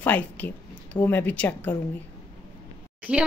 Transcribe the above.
5 के, तो वो मैं अभी चेक करूँगी। लिया।